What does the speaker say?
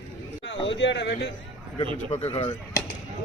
ఇక్కడ నుంచి పక్క.